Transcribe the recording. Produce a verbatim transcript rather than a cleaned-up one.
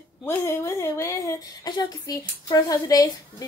Woohoo, woohoo, woohoo. As y'all can see, first time today's video.